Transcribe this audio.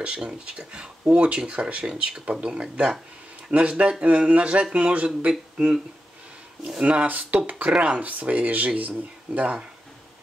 Хорошенечко, очень хорошенечко подумать, да. Нажать, может быть, на стоп-кран в своей жизни, да.